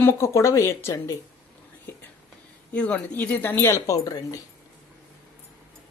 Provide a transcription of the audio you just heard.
ముక్క కూడా వేయచ్చండి. ఇదిగోండి, ఇది ధనియాల పౌడర్ అండి.